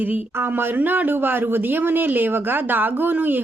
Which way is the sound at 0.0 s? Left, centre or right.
Right.